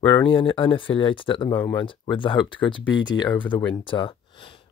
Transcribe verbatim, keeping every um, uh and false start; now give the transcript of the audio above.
We're only un- unaffiliated at the moment, with the hope to go to B D over the winter.